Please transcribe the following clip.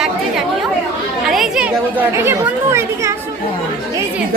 লাগছে জানিও। আর এই যে বন্ধু, এইদিকে আসো, এই যে।